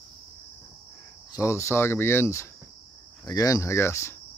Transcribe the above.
So the saga begins again, I guess.